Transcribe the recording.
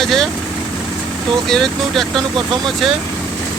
છે. તો એ રીતનું ટ્રેક્ટરનું પરફોર્મન્સ છે.